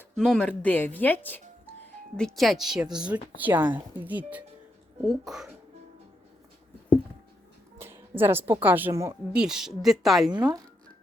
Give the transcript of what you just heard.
Номер 9. Дитяче взуття від УК. Зараз покажемо більш детально.